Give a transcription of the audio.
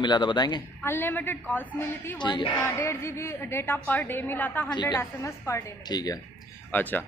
मिला था बताएंगे? अनलिमिटेड कॉल्स मिली थी, 1.5 GB data per day मिला था, 100 SMS per day. ठीक है, अच्छा।